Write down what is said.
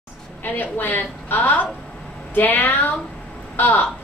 And it went up, down, up.